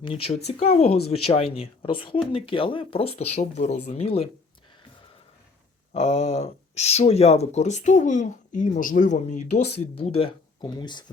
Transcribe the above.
Нічого цікавого, звичайні розходники, але просто щоб ви розуміли, що я використовую, і, можливо, мій досвід буде комусь.